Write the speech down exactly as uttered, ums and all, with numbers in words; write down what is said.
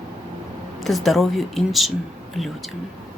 та здоров'ю іншим людям.